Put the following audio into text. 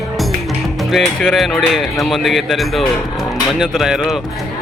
ವೀಕ್ಷಕರೇ ನೋಡಿ, ನಮ್ಮೊಂದಿಗೆ ಇದ್ದರೆಂದು ಮಂಜುನಾಥ ರಾಯರು.